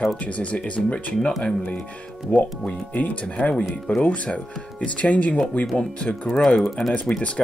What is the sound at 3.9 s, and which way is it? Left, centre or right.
Speech, left.